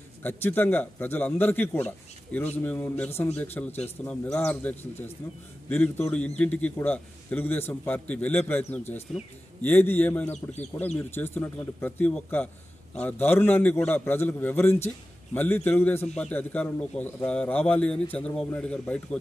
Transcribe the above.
ఖచ్చితంగా ప్రజలందరికీ కూడా ఈరోజు మేము నిరసన దీక్షలు చేస్తున్నాం, నిరాహార దీక్షలు చేస్తున్నాం. దీనికి తోడు ఇంటింటికి కూడా తెలుగుదేశం పార్టీ వెళ్లే ప్రయత్నం చేస్తున్నాం. ఏది ఏమైనప్పటికీ కూడా మీరు చేస్తున్నటువంటి ప్రతి ఒక్క దారుణాన్ని కూడా ప్రజలకు వివరించి మళ్ళీ తెలుగుదేశం పార్టీ అధికారంలో రావాలి అని చంద్రబాబు నాయుడు గారు బయటకు.